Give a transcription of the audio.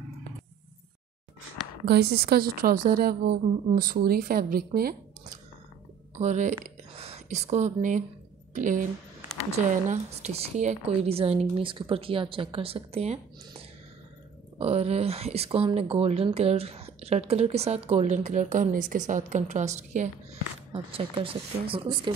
Guys, इसका जो trouser है वो मसूरी फैब्रिक में है और इसको हमने प्लेन जो है ना स्टिच किया है, कोई डिज़ाइनिंग नहीं इसके ऊपर की, आप चेक कर सकते हैं। और इसको हमने golden colour, red colour के साथ गोल्डन कलर का हमने इसके साथ कंट्रास्ट किया है, आप चेक कर सकते हैं इसको। उसके।